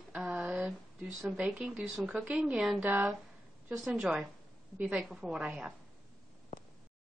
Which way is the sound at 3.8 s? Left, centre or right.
Centre.